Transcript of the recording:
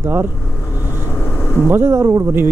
मज़ेदार रोड बनी हुई।